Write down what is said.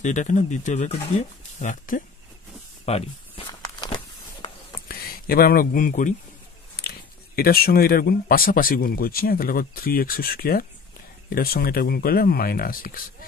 তো এটা এখানে দ্বিতীয় ব্র্যাকেট দিয়ে রাখতে পারি। এবার আমরা গুণ করি, এটার সঙ্গে এটার গুণ পাশাপাশি গুণ করছি, হ্যাঁ, তাহলে 3x square, এটার সঙ্গে এটা গুণ করলে মাইনাস এক্স।